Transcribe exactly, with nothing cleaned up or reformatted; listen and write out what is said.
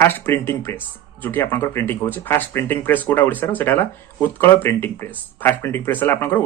First printing press ଯୋଉଠି ଆପଣଙ୍କର printing ହଉଛି, first printing press କୋଉଟା ଓଡ଼ିଶାର? ସେଟା ହେଲା Utkal printing press. First printing press ହେଲା ଆପଣଙ୍କର।